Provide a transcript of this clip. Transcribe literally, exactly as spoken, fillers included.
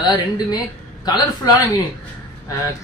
அதாவது ரெண்டுமே கலர்ஃபுல்லான மீன்.